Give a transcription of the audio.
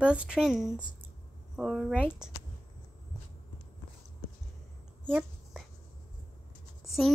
Both twins, alright? Yep. Same.